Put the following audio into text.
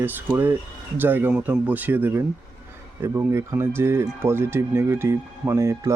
করে জায়গা মতন বসিয়ে দেবেন। এবং এখানে যে পজিটিভ নেগেটিভ মানে প্লাস।